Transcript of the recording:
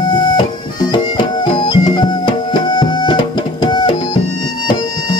(no speech)